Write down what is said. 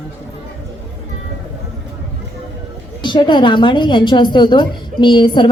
शेठ रामाणे यांच्या हस्ते होतो. मी सर्व.